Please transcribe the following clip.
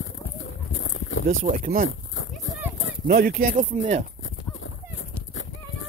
This way, come on. No, you can't go from there.